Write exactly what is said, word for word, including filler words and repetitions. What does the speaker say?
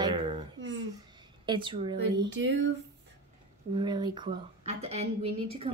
There. Mm. It's really, Bidoof. Really cool. At the end, we need to come.